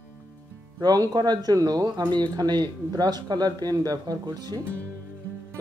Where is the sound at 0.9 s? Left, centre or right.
Right.